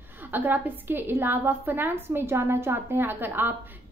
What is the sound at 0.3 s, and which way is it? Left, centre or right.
A woman's voice, right.